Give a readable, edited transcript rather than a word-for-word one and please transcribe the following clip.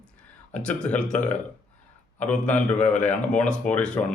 Achyut health care 64 രൂപ വിലയാണ്. Bonus 4:1.